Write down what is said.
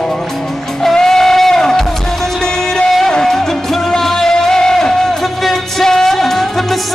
Oh, to the leader, the pariah, the victor, the Messiah.